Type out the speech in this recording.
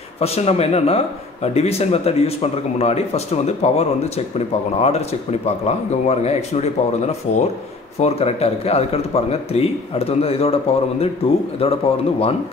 First நம்ம என்னென்னா division method use பண்ணுறதுக்கு முன்னாடி ஃபஸ்ட்டு வந்து பவர் வந்து செக் பண்ணி பார்க்கணும். ஆர்டர் செக் பண்ணி பார்க்கலாம். இங்கே பாருங்கள், எக்ஸ்னுடைய பவர் வந்து 4 4 கரெக்டாக இருக்குது. அதுக்கடுத்து பாருங்கள் 3, அடுத்து வந்து இதோட பவர் வந்து 2, இதோட பவர் வந்து 1.